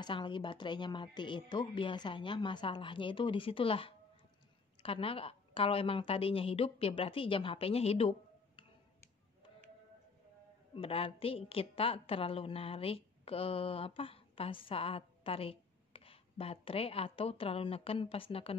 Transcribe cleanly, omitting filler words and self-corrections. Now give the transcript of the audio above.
Pasang lagi baterainya mati itu biasanya masalahnya itu disitulah. Karena kalau emang tadinya hidup ya berarti jam HP-nya hidup. Berarti kita terlalu narik ke apa pas saat tarik baterai atau terlalu neken pas neken.